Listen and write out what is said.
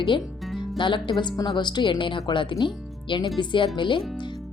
4 table spoon ಆಗೋಷ್ಟು ಎಣ್ಣೆನ ಹಾಕ್ಕೊಳತ್ತೀನಿ. ಎಣ್ಣೆ ಬಿಸಿ ಆದಮೇಲೆ.